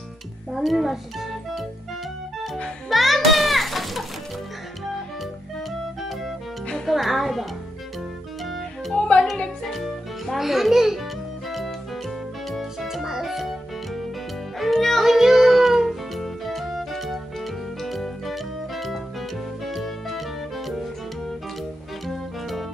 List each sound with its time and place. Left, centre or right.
0.5 s speech: centre
2.9 s music: centre
6.9 s speech: centre
8.9 s music: left
9.7 s a child's voice: centre
12.8 s music: centre
15.0 s music: centre
22.0 s music: centre